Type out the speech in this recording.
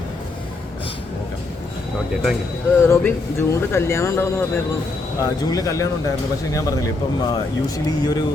നോക്കാം. Okay, thank you. Robin, ജൂണിൽ കല്യാണം ഉണ്ടാവുമെന്ന് പറഞ്ഞിരുന്നു. ജൂണിൽ കല്യാണം ഉണ്ടായിരുന്നു. പക്ഷേ ഞാൻ പറഞ്ഞില്ലേ, ഇപ്പം യൂഷ്വലി ഈ ഒരു